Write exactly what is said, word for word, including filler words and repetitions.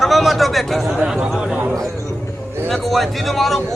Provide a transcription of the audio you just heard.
કરવા માટે બેઠી છું. મેં કહું, અહીંથી જો મારો.